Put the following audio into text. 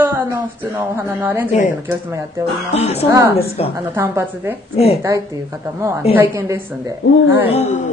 応普通のお花のアレンジメントの教室もやっておりますが、そうなんですか。単発で作りたいっていう方も体験レッスンで、はい。